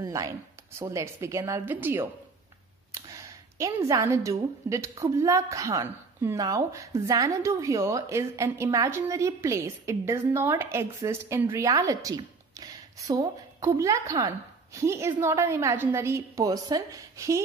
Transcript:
Online. So let's begin our video. In Xanadu did Kubla Khan. Now, Xanadu here is an imaginary place. It does not exist in reality. So, Kubla Khan, he is not an imaginary person. He